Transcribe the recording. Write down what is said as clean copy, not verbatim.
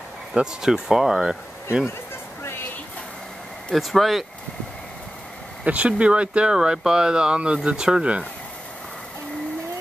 That's too far. It's right. It should be right there, right by on the detergent.